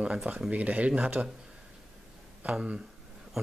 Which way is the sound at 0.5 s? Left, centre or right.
Right.